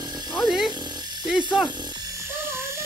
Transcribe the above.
Hadi. Nisa.